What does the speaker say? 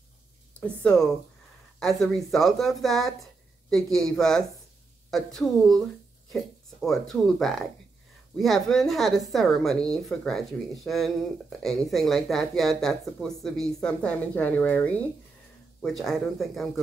So as a result of that, they gave us a tool kit or a tool bag. We haven't had a ceremony for graduation, anything like that yet. That's supposed to be sometime in January, which I don't think I'm going.